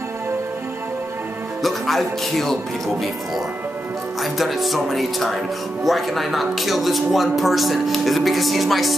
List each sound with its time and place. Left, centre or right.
1.6 s speech: centre
4.2 s speech: centre